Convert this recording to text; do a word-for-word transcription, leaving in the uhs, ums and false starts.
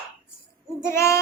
Dre.